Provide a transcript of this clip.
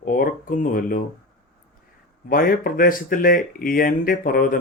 ഓർക്കുന്നുവല്ലോ. വയൽ പ്രദേശത്തിലെ എന്റെ പർവ്വതമേ.